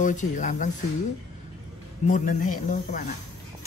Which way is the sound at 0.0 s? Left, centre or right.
Left.